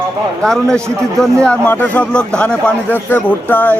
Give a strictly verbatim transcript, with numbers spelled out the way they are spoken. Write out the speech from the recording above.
কারণ এই শীতের জন্য আর মাঠে সব লোক ধানে পানি দিচ্ছে, ভুট্টা।